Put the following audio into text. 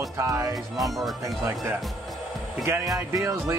ties, lumber, things like that. If you got any ideas, leave